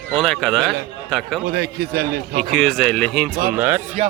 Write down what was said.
Ona kadar Böyle. takım. O da 250 takım. 250 Hint bunlar. Siyah.